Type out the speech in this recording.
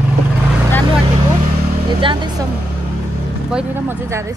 जानु आँटेको, जाँदैछौँ, बहिनी र म चाहिँ जाँदैछौँ।